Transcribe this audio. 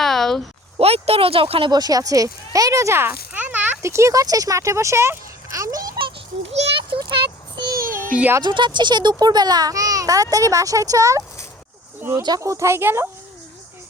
ওই তো রোজা ওখানে বসে আছে। এই রোজা, হ্যাঁ মা। তুই কি করছিস মাঠে বসে? আমি পেঁয়াজ উঠাচ্ছি। পেঁয়াজ উঠাচ্ছিস এই দুপুরবেলা? হ্যাঁ। তাড়াতাড়ি বাসায় চল। রোজা কোথায় গেল?